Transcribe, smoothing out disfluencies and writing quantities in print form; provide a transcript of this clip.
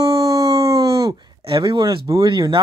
Everyone is booing you now.